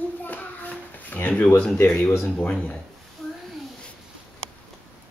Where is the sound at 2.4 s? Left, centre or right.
Left.